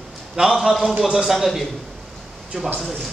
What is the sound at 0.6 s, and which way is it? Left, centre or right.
A man's voice, centre.